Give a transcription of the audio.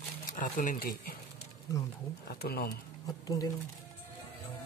Ratu Nindi. Ratu Nom. Ratu Nom.